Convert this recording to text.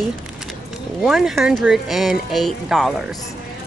$108.